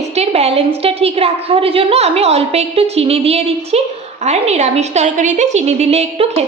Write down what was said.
টেস্টের ব্যালেন্সটা ঠিক রাখার জন্য আমি অল্প একটু চিনি দিয়ে দিচ্ছি। আর নিরামিষ তরকারিতে চিনি দিলে একটু খেতে